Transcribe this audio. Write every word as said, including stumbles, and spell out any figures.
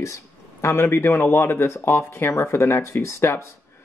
I'm gonna be doing a lot of this off camera for the next few steps.